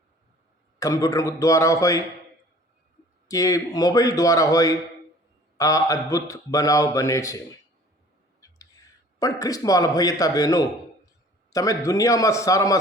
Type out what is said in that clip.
Computer દ્વારા હોય કે મોબાઈલ દ્વારા હોય, આ અદ્ભુત બનાવ બને છે. પણ ખ્રિસ્તમાં ભાઈ તથા બહેનો, તમે દુનિયામાં સારામાં